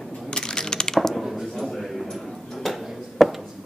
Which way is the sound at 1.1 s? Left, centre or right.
Centre.